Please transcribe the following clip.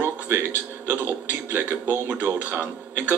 Rock weet dat er op die plekken bomen doodgaan en kan.